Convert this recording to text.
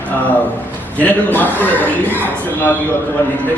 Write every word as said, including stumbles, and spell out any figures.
ಜನಗಳು ಮಾತ್ರ ಅದರಲ್ಲಿ ಸದಸ್ಯರನ್ನಾಗಿಯೋ ಅಥವಾ.